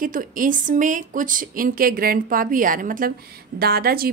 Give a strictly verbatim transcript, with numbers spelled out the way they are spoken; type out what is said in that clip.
तो इसमें कुछ इनके ग्रैंडपा भी आ रहे हैं, मतलब दादाजी।